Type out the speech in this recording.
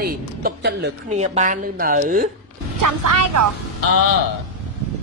ទុកចិត្តលើគ្នាបានឬនៅ? ចាំស្អែកហ៎? អឺ។